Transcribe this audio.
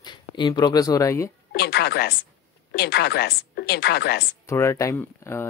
In progress हो रहा है ये। In progress. In progress. In progress. थोड़ा टाइम।